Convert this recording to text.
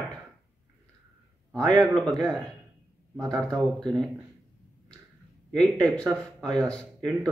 ಆಯಾಗಳ ಬಗ್ಗೆ ಮಾತಾಡ್ತಾ ಹೋಗ್ತೀನಿ. 8 ಟೈಪ್ಸ್ ಆಫ್ ಆಯಾಸ್, 8.